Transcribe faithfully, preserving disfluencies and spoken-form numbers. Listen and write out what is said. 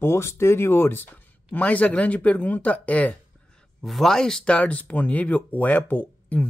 posteriores. Mas a grande pergunta é: vai estar disponível o Apple?